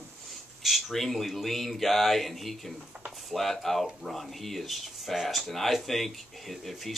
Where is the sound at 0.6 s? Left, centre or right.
Centre.